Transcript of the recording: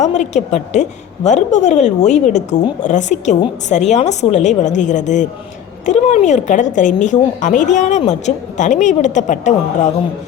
பராமரிக்கப்பட்டு வருபவர்கள் ஓய்வெடுக்கவும் ரசிக்கவும் சரியான சூழலை வழங்குகிறது. திருவான்மியூர் கடற்கரை மிகவும் அமைதியான மற்றும் தனிமைப்படுத்தப்பட்ட ஒன்றாகும்.